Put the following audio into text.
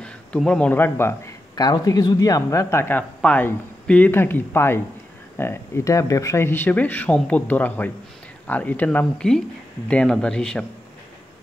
তোমরা মনে রাখবা, কারো থেকে যদি আমরা টাকা পাই, পেয়ে থাকি, পাই, এটা ব্যবসায়ী হিসেবে সম্পদ ধরা হয়। আর এটার নাম কি? দেনাদার হিসাব।